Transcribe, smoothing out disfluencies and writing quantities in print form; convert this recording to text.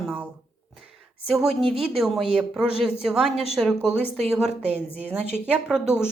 Канал. Сьогодні відео моє про живцювання широколистої гортензії. Значить, я продовжую.